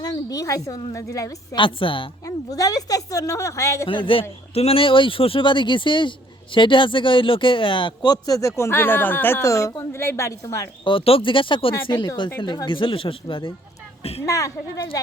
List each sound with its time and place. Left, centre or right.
0.0 s a woman's voice: left
1.5 s speech: left
2.2 s a woman's voice: left
3.8 s speech: left
9.4 s a woman's voice: left
9.7 s a woman's voice: left
10.8 s speech: left
11.9 s speech: left
12.6 s speech: left
14.3 s a woman's voice: left